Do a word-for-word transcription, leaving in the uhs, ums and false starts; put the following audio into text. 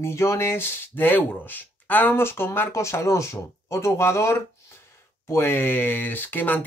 Millones de euros. Ahora vamos con Marcos Alonso, otro jugador pues que mantiene.